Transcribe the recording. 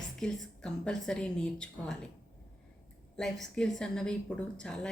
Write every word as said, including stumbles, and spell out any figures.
Skills compulsory నేర్చుకోవాలి. Life skills అన్నవి ఇప్పుడు చాలా.